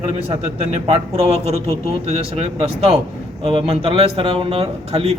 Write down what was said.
मी सातत्याने पाठपुरावा करत होतो. त्याचे सगळे प्रस्ताव मंत्रालय स्तरावरनं खाली.